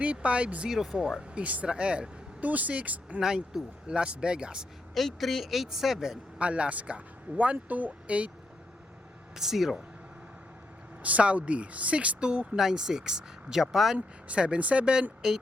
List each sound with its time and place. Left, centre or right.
0.0 s speech: right
0.7 s speech: centre
1.3 s speech: right
2.4 s speech: right
3.2 s speech: centre
4.9 s speech: centre
6.4 s speech: right
9.3 s speech: centre
11.0 s speech: right
12.5 s speech: centre
14.3 s speech: right
15.2 s speech: centre